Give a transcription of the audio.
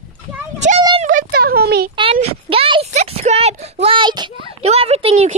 Chilling with the homie. And guys, subscribe, like, do everything you can.